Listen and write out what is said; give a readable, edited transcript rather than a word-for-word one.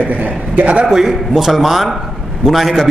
हैं कि अगर कोई मुसलमान गुनाह।